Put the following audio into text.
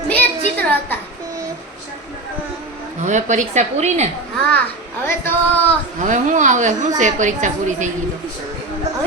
બે જ ચિત્ર હતા. હવે પરીક્ષા પૂરી ને? હા, હવે તો. હવે શું છે, પરીક્ષા પૂરી થઈ ગઈ તો? હવે.